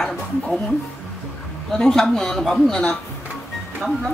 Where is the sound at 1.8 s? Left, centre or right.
Centre.